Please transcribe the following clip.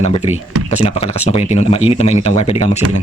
Number 3. Kasi napakalakas ng kuryente nun. Mainit na mainit ang wire. Pwede kang magsindi ng